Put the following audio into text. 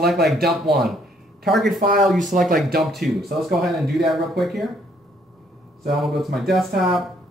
Select like dump 1. Target file, you select like dump 2. So let's go ahead and do that real quick here. So I'm gonna go to my desktop.